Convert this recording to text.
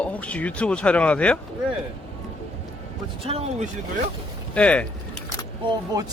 혹시 유튜브 촬영하세요? 네. 뭐 촬영하고 계시는 거예요? 네. 뭐.